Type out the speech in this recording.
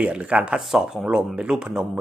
ยดหรือการพัดสอบของลมเป็นรูปพนมมือ